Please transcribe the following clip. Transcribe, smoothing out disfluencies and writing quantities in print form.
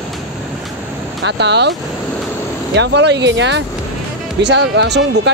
Atau yang follow IG-nya bisa langsung buka.